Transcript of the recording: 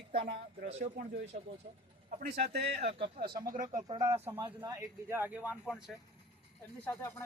એકતાના દ્રશ્યો પણ જોઈ શકો છો. આપણી સાથે સમગ્ર કપરાડા સમાજના એક બીજા આગેવાન પણ છે, એમની સાથે આપણે.